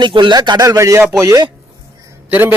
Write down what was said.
தண்ணிக்குள்ள கடல் வழியா போய் திரும்பி.